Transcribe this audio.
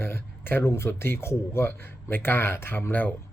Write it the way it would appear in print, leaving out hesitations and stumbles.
แค่ลุงสนธิขู่ก็ไม่กล้าทำแล้ว